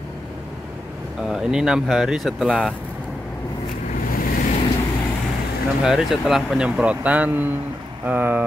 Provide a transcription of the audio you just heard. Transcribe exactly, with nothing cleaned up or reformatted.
Uh, ini enam hari setelah enam hari setelah penyemprotan. Uh,